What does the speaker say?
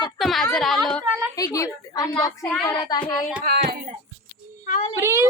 फक्त माझं राहिलं. हे गिफ्ट अनबॉक्सिंग करत आहे. प्रिन्स.